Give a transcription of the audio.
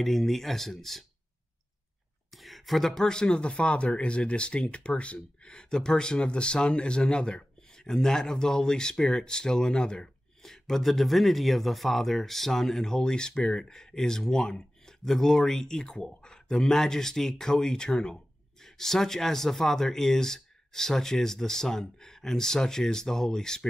The essence. For the person of the Father is a distinct person, the person of the Son is another, and that of the Holy Spirit still another. But the divinity of the Father, Son, and Holy Spirit is one, the glory equal, the majesty co-eternal. Such as the Father is, such is the Son, and such is the Holy Spirit.